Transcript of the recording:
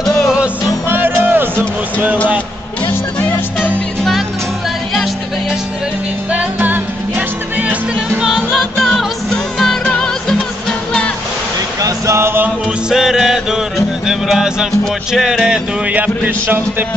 З ума розуму звела. Я ж тебе підманула, я ж тебе підвела, я ж тебе молодого з ума розуму звела. Ти казала у середу, родим разом по череду, я прийшов, ти.